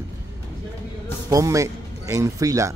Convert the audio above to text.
Ponme en fila.